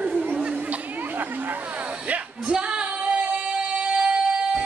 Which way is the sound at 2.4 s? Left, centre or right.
Centre.